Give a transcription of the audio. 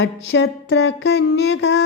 നക്ഷത്ര കന്യക.